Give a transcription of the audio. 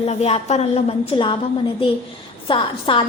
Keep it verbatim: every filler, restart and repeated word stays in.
వ్యాపారంలో మంచి లాభం అనేది సా సాధి.